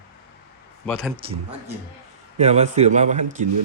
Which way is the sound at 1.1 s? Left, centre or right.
Centre.